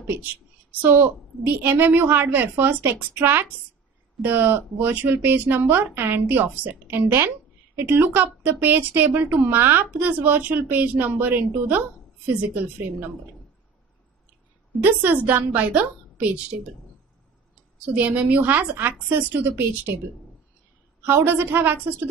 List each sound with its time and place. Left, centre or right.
0.1 s a woman's voice: right
14.8 s a woman's voice: right
17.9 s a woman's voice: centre
21.0 s a woman's voice: right